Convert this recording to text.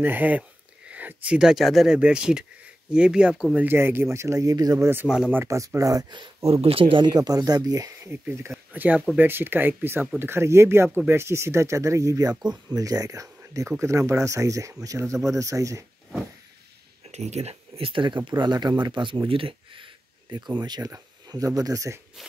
है सीधा चादर है, बेडशीट, ये भी आपको मिल जाएगी माशाल्लाह। ये भी ज़बरदस्त माल हमारे पास पड़ा है। और गुलशन जाली का पर्दा भी है, एक पीस दिखा। अच्छा, आपको बेडशीट का एक पीस आपको दिखा रहा है, ये भी आपको बेडशीट सीधा चादर है, ये भी आपको मिल जाएगा। देखो कितना बड़ा साइज़ है माशाल्लाह, ज़बरदस्त साइज़ है, ठीक है ना। इस तरह का पूरा लाट हमारे पास मौजूद है, देखो माशाल्लाह ज़बरदस्त है।